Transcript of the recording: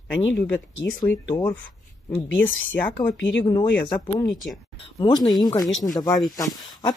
Они любят кислый торф, без всякого перегноя, запомните. Можно им, конечно, добавить там.